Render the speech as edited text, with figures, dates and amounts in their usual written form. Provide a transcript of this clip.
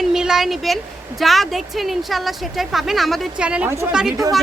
মিলায় নেবেন, যা দেখছেন ইনশাল্লাহ সেটাই পাবেন। আমাদের চ্যানেলে অনেক সময় ভিডিওর প্রতারিত হওয়ার।